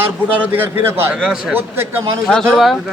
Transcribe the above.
Voter অধিকার ফিরে পায়, প্রত্যেকটা মানুষ।